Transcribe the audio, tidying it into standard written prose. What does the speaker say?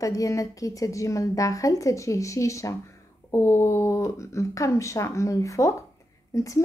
ديالنا كي تتجي من الداخل تتجي هشيشه ومقرمشه من الفوق.